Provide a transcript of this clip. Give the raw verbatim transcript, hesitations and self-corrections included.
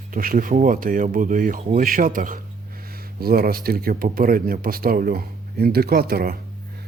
То шліфувати я буду їх у лещатах. Зараз тільки попередньо поставлю індикатора.